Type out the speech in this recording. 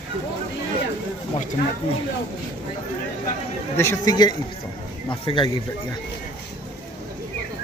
Mostrando aqui. Deixa eu seguir aí, pessoal. Mas fica aí, velho.